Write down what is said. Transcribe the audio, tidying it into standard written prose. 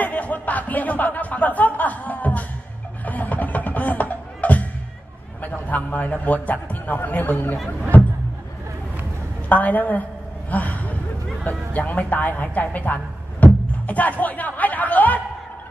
มีคนปากเดียวปากหน้าปาก บัดซบ ไม่ต้องทำอะไรแล้วบัวจัดที่นอนให้มึงเนี่ย ตายแล้วไง ยังไม่ตายหายใจไม่ทัน ไอ้ชาช่วยหน้าไม้ดาวเลย